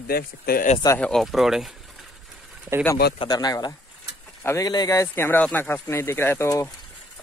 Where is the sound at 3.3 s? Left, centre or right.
Left.